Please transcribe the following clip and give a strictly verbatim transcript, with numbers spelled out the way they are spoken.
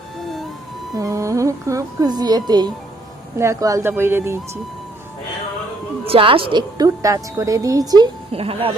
হুম, খুব খুশি এতেই। দেখো, আলতা পইরে দিয়েছি, জাস্ট একটু টাচ করে দিয়েছি, নাহলে।